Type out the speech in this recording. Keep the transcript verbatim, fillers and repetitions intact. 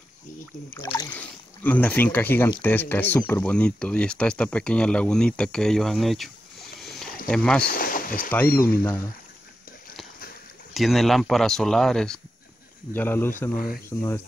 Una finca gigantesca, es súper bonito. Y está esta pequeña lagunita que ellos han hecho. Es más, está iluminada. Tiene lámparas solares. Ya la luz se nos, se nos